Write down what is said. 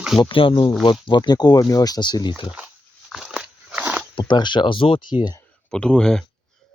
Вапнякова аміачна селітра. По-перше, азот є, по-друге,